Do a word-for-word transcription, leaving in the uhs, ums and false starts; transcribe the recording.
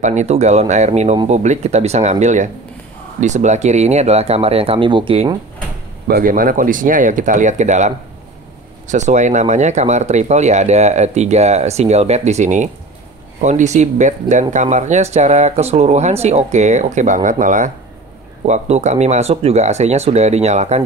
Depan itu galon air minum publik, kita bisa ngambil ya. Di sebelah kiri ini adalah kamar yang kami booking. Bagaimana kondisinya, ayo kita lihat ke dalam. Sesuai namanya kamar triple ya, ada eh, tiga single bed di sini. Kondisi bed dan kamarnya secara keseluruhan sih oke, oke banget malah. Waktu kami masuk juga A C-nya sudah dinyalakan.